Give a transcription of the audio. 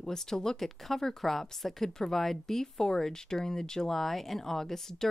Was to look at cover crops that could provide bee forage during the July and August dearth.